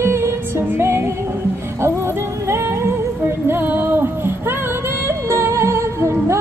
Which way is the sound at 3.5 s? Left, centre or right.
Right.